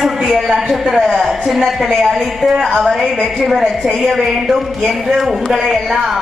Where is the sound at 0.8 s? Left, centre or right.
Centre.